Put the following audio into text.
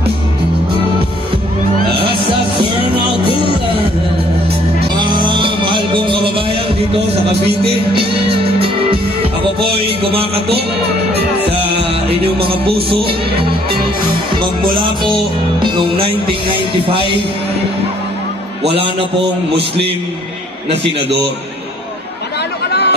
As I turn out the light. Mga mahal kong kababayan dito sa Cavite, ako po ay kumakatok sa inyong mga puso. Magmula po noong 1995, wala na pong Muslim na senador.